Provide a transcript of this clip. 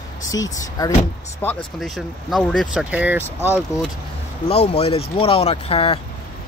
Seats are in spotless condition, no rips or tears, all good. Low mileage, one owner car.